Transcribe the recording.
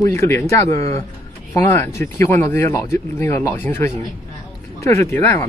一个廉价的方案去替换到这些老型车型，这是迭代嘛。